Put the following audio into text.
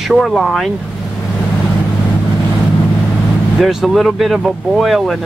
Shoreline, there's a little bit of a boil in